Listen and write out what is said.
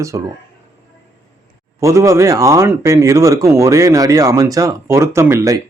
சொல்லுவோம். பொதுவாகவே ஆண் பெண் இருவருக்கும் ஒரே நாடியாக அமைஞ்சா பொருத்தம் இல்லை.